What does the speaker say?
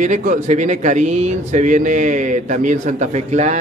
Se viene Carín, se viene también Santa Fe Klan.